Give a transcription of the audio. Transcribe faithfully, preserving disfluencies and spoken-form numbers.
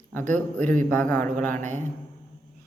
അത് ഒരു വിഭാഗം ആളുകളാണ്.